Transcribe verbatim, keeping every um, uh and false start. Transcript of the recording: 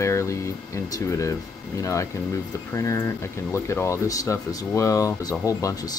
Fairly intuitive. You know, I can move the printer, I can look at all this stuff as well. There's a whole bunch of